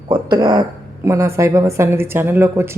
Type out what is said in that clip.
కొత్తగా మన సాయిబాబా సన్నిధి ఛానల్లోకి వచ్చిన.